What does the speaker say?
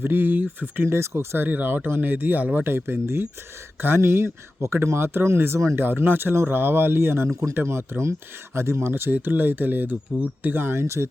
Every 15 డేస్కి ఒకసారి రావటం అనేది అలవాటు అయిపోయింది. కానీ ఒకటి మాత్రం నిజమండి, అరుణాచలం రావాలి అని అనుకుంటే మాత్రం అది మన చేతుల్లో అయితే లేదు, పూర్తిగా ఆయన చేతుల్లో.